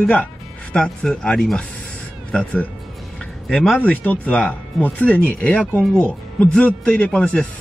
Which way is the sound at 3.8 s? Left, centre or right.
Left.